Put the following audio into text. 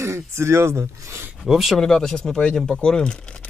Серьезно. В общем, ребята, сейчас мы поедем покормим.